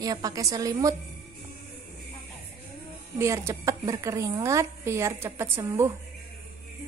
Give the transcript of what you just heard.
Ya, pakai selimut. Biar cepat berkeringat, biar cepat sembuh.